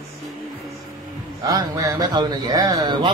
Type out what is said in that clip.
Đó, bé Thư này vẽ quá.